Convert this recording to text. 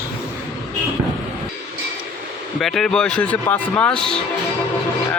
ব্যাটারির বয়স হয়েছে 5 মাস।